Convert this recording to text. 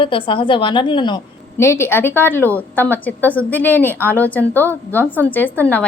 సహజ వనరులను నేటి అధికారులు తమ చిత్తశుద్ధి లేని ఆలోచనతో ధ్వంసం చేస్తున్న.